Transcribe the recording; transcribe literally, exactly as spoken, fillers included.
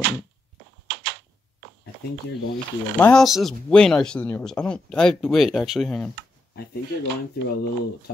I think you're going through a My house is way nicer than yours. I don't. I wait. Actually, hang on. I think you're going through a little tough.